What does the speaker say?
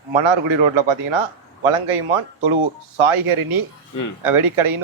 மன்னார்குடி ரோட்ல பார்த்தீங்கன்னா வலங்கைமான் தொழுவூர் சாய்கரிணி வெடிக்கடைன்னு.